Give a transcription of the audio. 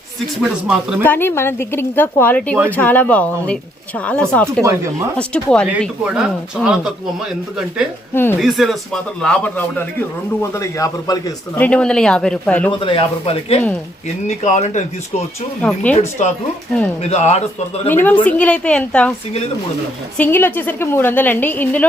6 metres మాత్రమే. కానీ మన దగ్గర ఇంకా క్వాలిటీ కూడా చాలా బాగుంది, చాలా సాఫ్ట్. క్వాలిటీ అమ్మా. First quality. Rate కూడా చాలా తక్కువ అమ్మా. ఎందుకంటే రీసేలర్స్ మాత్రం లాభం రావడానికి 250 రూపాయలకి ఇస్తున్నాం. 250 రూపాయలు. 250 రూపాయలకి ఎన్ని కావాలంటే అన్ని తీసుకోవచ్చు. లిమిటెడ్ స్టాక్, మీరు ఆర్డర్స్ త్వర త్వరగా. మినిమం సింగిల్ అయితే ఎంత? సింగిల్ అయితే 300. సింగిల్ వచ్చేసరికి 300 అండి. ఇందులో.